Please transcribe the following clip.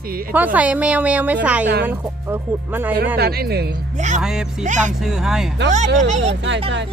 พอใส่แมวแมวไม่ใส่มันเออขุดมันไอ้นั่น น้ำตาลไอ้หนึ่ง เดี๋ยวให้ FC ตั้งชื่อให้ เนาะเออใช่ใช่